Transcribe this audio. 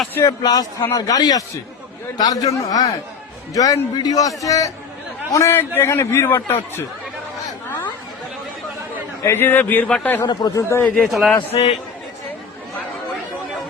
আসছে, প্লাস থানার গাড়ি আসছে, তার জন্য হ্যাঁ জয়েন্ট ভিডিও আসছে, অনেক এখানে ভিড় ভাট্টা হচ্ছে। এই যে ভিড় ভাট্টা এখানে প্রচুর, এই যে চলে আসছে।